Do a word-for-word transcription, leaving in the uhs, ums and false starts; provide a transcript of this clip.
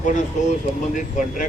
आपण असो, संबंधित कॉन्ट्रॅक्ट.